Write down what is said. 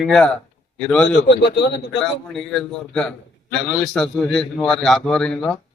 ముఖ్యంగా ఈరోజు పిఠాపురం నియోజకవర్గ జర్నలిస్ట్ అసోసియేషన్ వారి ఆధ్వర్యంలో.